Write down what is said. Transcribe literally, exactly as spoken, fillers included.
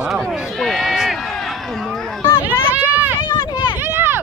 Wow. Squares. And they're like, Patrick, stay on him! Get up!